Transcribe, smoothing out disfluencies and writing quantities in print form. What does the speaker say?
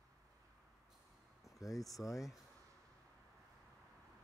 Ok, sai.